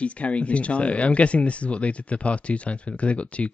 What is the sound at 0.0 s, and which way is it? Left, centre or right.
Speech, left.